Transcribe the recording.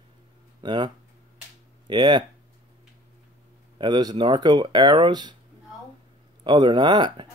No? Yeah. Are those narco arrows? No. Oh, they're not?